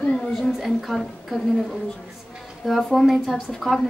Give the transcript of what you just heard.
Illusions and cognitive illusions. There are four main types of cognitive.